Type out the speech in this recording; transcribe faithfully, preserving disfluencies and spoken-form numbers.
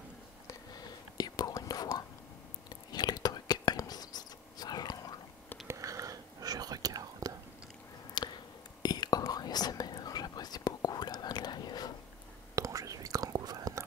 Et pour une fois, il y a les trucs A M six, ça change. Je regarde. Et hors A S M R, j'apprécie beaucoup la Van Life, dont je suis Kangoo fan.